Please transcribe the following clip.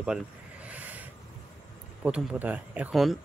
পারেন। প্রথম কথা। এখন।